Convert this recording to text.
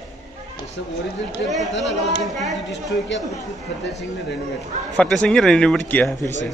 ये सब original temple था ना, उस दिन डिस्ट्रॉय किया, कुछ कुछ फतेह सिंह ने रेनोवेट। फतेह सिंह ने रेनोवेट किया है फिर से।